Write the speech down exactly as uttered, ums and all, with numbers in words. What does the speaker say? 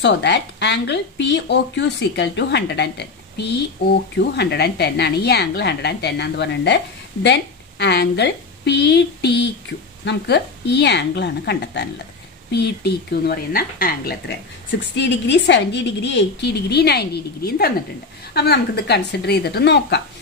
So that angle P O Q is equal to hundred and ten. P O Q hundred and ten ആണ്. ഈ angle hundred and ten ആണെന്ന് പറഞ്ഞിട്ടുണ്ട്. Then angle P T Q, നമുക്ക് ഈ ആംഗിളാണ് കണ്ടെത്താനുള്ളത്. P T Q എന്ന് പറയുന്ന angle എത്രയാണ്? Sixty degree, seventy degree, eighty degree, ninety ഡിഗ്രിയും തന്നിട്ടുണ്ട്. അപ്പൊ നമുക്കിത് കൺസിഡർ ചെയ്തിട്ട് നോക്കാം.